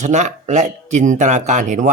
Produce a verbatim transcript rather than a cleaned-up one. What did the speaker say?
นะและจินตนาการเห็นว่า